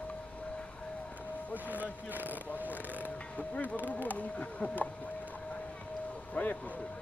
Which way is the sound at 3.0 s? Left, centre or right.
Left.